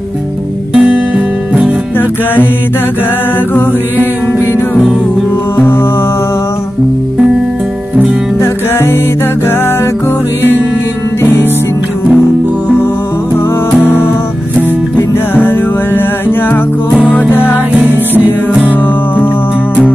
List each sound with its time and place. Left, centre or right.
0.7 s guitar: centre
8.4 s music: left
13.7 s music: left
17.7 s music: right